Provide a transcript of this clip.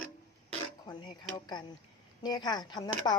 คนให้เข้ากัน เนี่ยค่ะทำน้ำปลา